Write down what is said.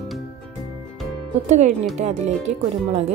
മൂത്ത് കഴിഞ്ഞിട്ട് അതിലേക്ക് കുരുമുളക്